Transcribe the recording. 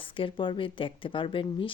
আজকের পর্বে দেখতে পারবেন।